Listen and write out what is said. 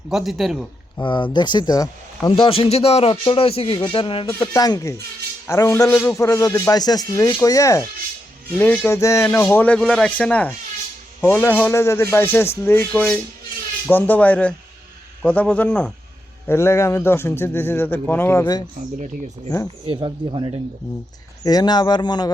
গদ দিতে পারবো। দেখছি তো। এখন 10 ইঞ্চি দেওয়ার অর্থটা হয়েছে কি কোথায়, এটা তো টাঙ্কি, আর উন্ডালের উপরে যদি বাইসেস লিক হইয়ে, লিক হয়ে যে এনে হোল এগুলো রাখছে না, হোলে হোলে যদি বাইসেস লিক হই গন্ধ বাইরে, কথা বোঝেন না? এর লাগে আমি 10 ইঞ্চি দিছি যাতে কোনোভাবে। ঠিক আছে। হ্যাঁ? এই ফাঁক দিয়ে ফানি টানবো। এ না আবার মনে।